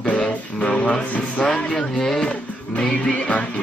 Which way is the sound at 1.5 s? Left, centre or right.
Centre.